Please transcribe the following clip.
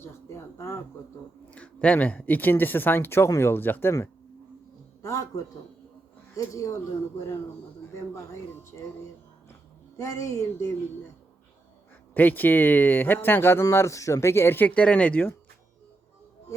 Değil, daha kötü. Değil mi? İkincisi sanki çok mu iyi olacak, değil mi? Daha kötü. Hiç iyi olduğunu gören olmadım. Ben bakıyorum çevreye. Ben iyiyim demirler. Peki hep sen kadınları suçluyorsun. Peki erkeklere ne diyorsun?